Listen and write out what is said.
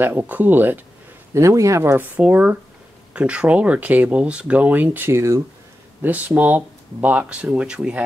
That will cool it. And then we have our four controller cables going to this small box in which we have.